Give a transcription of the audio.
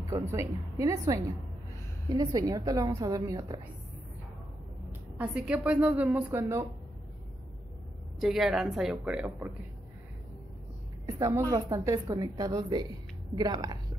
Con sueño. Tiene sueño. Tiene sueño. Ahorita lo vamos a dormir otra vez. Así que pues nos vemos cuando llegue Aranza, yo creo, porque estamos bastante desconectados de grabar.